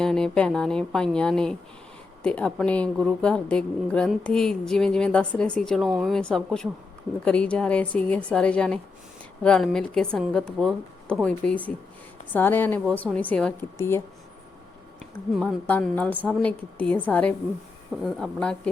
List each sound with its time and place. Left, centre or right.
0.0 s a woman's voice: centre
15.3 s a woman's voice: centre